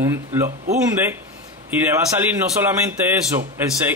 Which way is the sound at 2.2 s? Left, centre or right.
Centre.